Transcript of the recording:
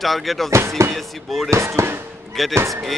Target of the CBSE board is to get its